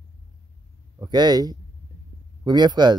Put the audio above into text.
Ok? Premyè fraz.